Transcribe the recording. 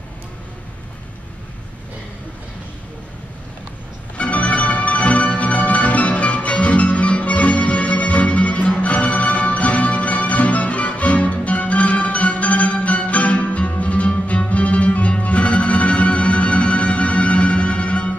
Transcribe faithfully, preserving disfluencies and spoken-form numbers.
(no speech)